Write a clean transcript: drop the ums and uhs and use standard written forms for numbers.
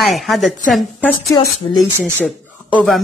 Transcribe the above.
I had a tempestuous relationship over.